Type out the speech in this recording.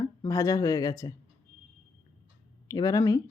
ভাজা হয়ে গেছে। এবার আমি